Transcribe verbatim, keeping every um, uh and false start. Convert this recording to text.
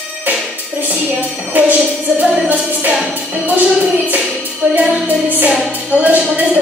Росія хоче забрати в нас міста, також українські поля та ліса, але ж вони.